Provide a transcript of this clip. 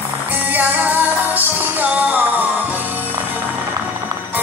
你也是哦。